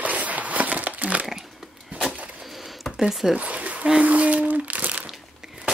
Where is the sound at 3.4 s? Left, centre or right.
Right.